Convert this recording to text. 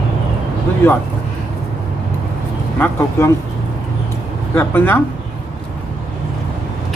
สุดยอด มักเข้าเครื่อง แซ่บเป็นหยัง